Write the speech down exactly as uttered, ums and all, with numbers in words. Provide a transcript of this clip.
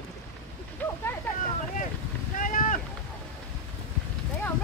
可是我刚才在讲，加油！没有。